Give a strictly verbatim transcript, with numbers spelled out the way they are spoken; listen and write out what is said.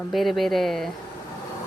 ಬೇರೆ ಬೇರೆ.